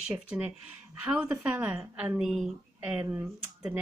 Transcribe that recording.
Shifting it. How the fella and the